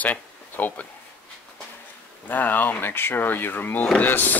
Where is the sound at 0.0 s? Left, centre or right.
Left.